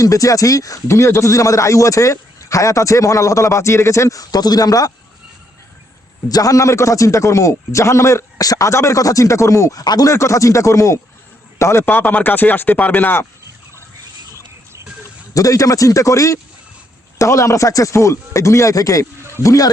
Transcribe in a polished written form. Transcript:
বেঁচে আছি, দুনিয়ায় যতদিন আমাদের আয়ু আছে, হায়াত আছে, মহান আল্লাহ তাআলা বাঁচিয়ে রেখেছেন, ততদিন আমরা জাহান্নামের কথা চিন্তা করবো, জাহান্নামের আযাবের কথা চিন্তা করবো, আগুনের কথা চিন্তা করবো। তাহলে পাপ আমার কাছে আসতে পারবে না। যদি এইটা আমরা চিন্তা করি, তাহলে আমরা সাকসেসফুল এই দুনিয়ায় থেকে। দুনিয়ার।